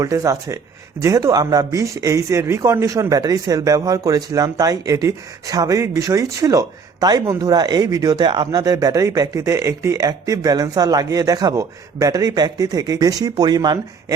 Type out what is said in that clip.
Voltage আছে। যেহেতু আমরা 20 H এর recondition battery sell ব্যবহার করেছিলাম, তাই এটি স্বাভাবিক বিষয়ই ছিল। তাই বন্ধুরা, এই ভিডিওতে আপনাদের ব্যাটারি প্যাকটিতে একটি অ্যাক্টিভ ব্যালেন্সার লাগিয়ে দেখাবো। ব্যাটারি প্যাকটি থেকে বেশি পরিমাণ।